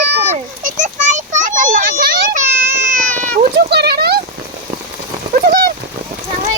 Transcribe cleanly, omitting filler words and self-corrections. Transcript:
উঁচু কর, আরো উঁচু কর।